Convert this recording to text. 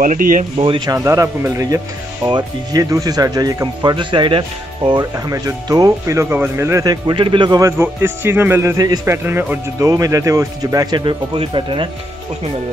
Quality है बहुत ही शानदार आपको मिल रही है। और ये दूसरी साइड जो है ये कंफर्टर साइड है। और हमें जो दो पिलो कवर्स मिल रहे थे quilted pillow covers वो इस चीज़ में मिल रहे थे इस पैटर्न में, और जो दो मिल रहे थे वो इसकी जो बैक साइड पे अपोजिट पैटर्न है उसमें मिल रहे।